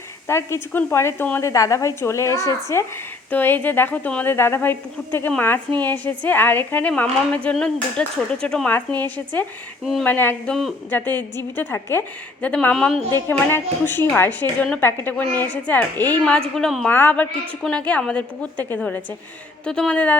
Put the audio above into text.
তার কিছুক্ষণ পরে তোমাদের দাদাভাই চলে এসেছে। তো এই যে দেখো তোমাদের দাদাভাই পুকুর থেকে মাছ নিয়ে এসেছে, আর এখানে মামামের জন্য দুটো ছোট ছোট মাছ নিয়ে এসেছে, মানে একদম যাতে জীবিত থাকে, যাতে মামাম দেখে মানে খুশি হয় সেই জন্য প্যাকেটে করে নিয়ে এসেছে। আর এই মাছগুলো মা আবার কিছুক্ষণ আগে আমাদের পুকুর থেকে ধরেছে। তো তোমাদের দাদা।